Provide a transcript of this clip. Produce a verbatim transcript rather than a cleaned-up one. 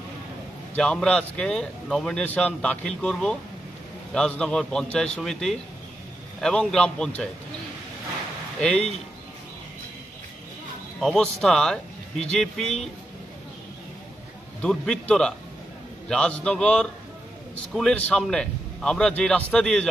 যে আমরা আজকে নমিনেশন দাখিল করব রাজনগর পঞ্চায়েত সমিতি এবং গ্রাম পঞ্চায়েত। এই অবস্থায় বিজেপি দুর্বৃত্তরা রাজনগর স্কুলের সামনে আমরা যে রাস্তা দিয়ে।